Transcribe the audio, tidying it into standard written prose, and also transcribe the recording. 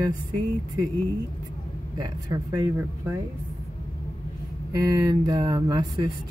KFC to eat. That's her favorite place. And my sister.